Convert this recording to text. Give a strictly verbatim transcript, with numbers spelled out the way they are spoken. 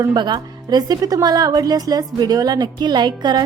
बघा. रेसिपी तुम्हाला आवडली असल्यास व्हिडिओला नक्की लाईक करा.